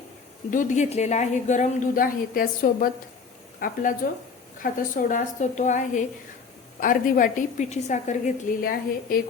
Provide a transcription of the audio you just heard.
दूध घेतलेलं आहे, गरम दूध आहे. त्याचसोबत आपला जो खाता सोडा असतो तो आहे. अर्धी वाटी पिठी साखर घेतलेली आहे. एक.